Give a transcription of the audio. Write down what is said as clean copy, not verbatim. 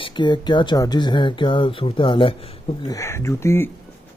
इसके क्या चार्जेस हैं, क्या सूरत हाल है। जूती।